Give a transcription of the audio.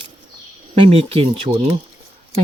ไม่มีกลิ่นฉุน